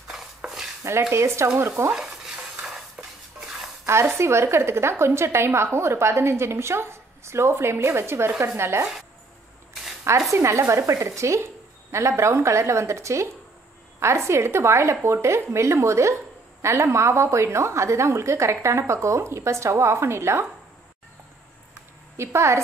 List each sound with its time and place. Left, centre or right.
0.1 s cutlery: centre
1.1 s a woman's voice: right
2.5 s stir: centre
3.8 s a woman's voice: right
10.3 s a woman's voice: right
22.1 s a woman's voice: right